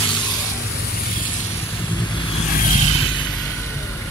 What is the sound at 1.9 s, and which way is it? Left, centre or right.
Vehicle, left.